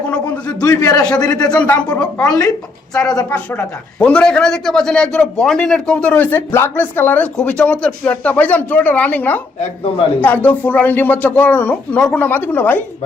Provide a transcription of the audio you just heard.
কোনো বন্ধু যদি দুই পেয়ার একসাথে নিতে চান, দাম পড়বে অনলি 4500 টাকা। বন্ধুরা, এখানে দেখতে পাচ্ছেন এক জোড়া বন্ডিনেট কবুতর রয়েছে, ব্ল্যাকলেস কালারের, খুবই চমৎকার পেয়ারটা। ভাইজান, জোড়াটা রানিং না? একদম রানিং। একদম ফুল রানিং, ডিম বাচ্চা করানো। নরকুন্ডা মাদিকুন্ডা ভাই?